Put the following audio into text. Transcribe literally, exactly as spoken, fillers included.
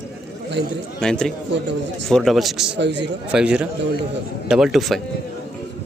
Nine three Nine three four double six four double six five zero five zero double two five. Double two five.